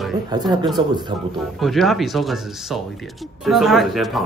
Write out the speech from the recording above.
还是他跟 Socus 差不多。我觉得他比 Socus 瘦一点。所以 Socus 现在胖。